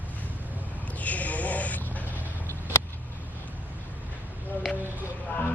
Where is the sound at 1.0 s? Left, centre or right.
Left.